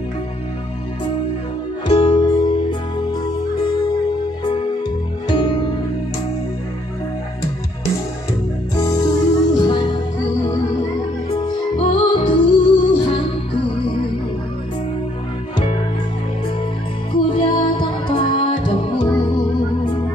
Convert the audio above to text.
Tuhanku, oh Tuhanku, ku datang pada-Mu.